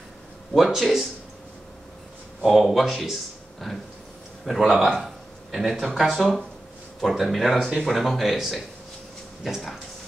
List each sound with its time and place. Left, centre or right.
0.7 s speech: centre
2.4 s speech: centre
4.5 s speech: centre
5.0 s a sound: centre
5.9 s speech: centre